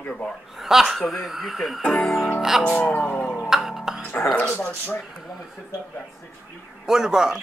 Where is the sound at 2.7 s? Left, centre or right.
Left.